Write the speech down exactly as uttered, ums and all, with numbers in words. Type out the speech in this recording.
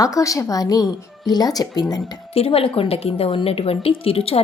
ఆకాశవాణి ఇలా చెప్పిందంట. తిరుమల కొండ కింద ఉన్నటువంటి తిరుచానూరు.